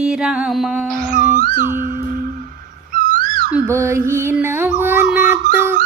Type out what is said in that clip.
रामाची. बहीण वनात.